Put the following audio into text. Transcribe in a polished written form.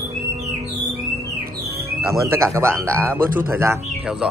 Cảm ơn tất cả các bạn đã bớt chút thời gian theo dõi.